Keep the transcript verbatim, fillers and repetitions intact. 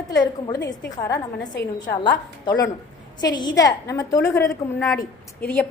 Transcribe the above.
இருக்கும் பொழுது இஸ்திகாரா நம்ம என்ன செய்யணும் இன்ஷா அல்லாஹ் தொழணும். சரி, இதை நம்ம தொழுகிறதுக்கு முன்னாடி இது.